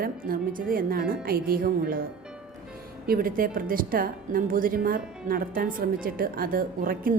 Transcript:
നിർമ്മിച്ചത് എന്നാണ് ഐതിഹ്യമുള്ളത്. ഇവിടുത്തെ പ്രതിഷ്ഠ നമ്പൂതിരിമാർ നടത്താൻ ശ്രമിച്ചിട്ട് അത് ഉറയ്ക്കുന്നില്ല.